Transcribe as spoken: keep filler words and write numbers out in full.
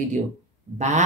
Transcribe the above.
Video. Bye.